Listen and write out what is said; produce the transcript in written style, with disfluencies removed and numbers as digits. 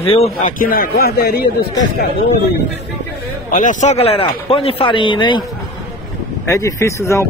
Viu? Aqui na Guarderia dos Pescadores. Olha só, galera, pão de farinha, hein? É dificilzão.